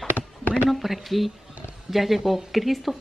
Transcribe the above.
Bueno, por aquí ya llegó Cristo.